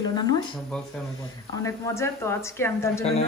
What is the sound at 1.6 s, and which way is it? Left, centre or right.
A woman's voice, centre.